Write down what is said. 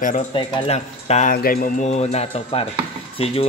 Pero teka lang, tagay mo muna to par. Si